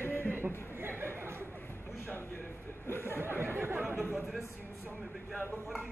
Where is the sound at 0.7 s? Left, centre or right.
Right.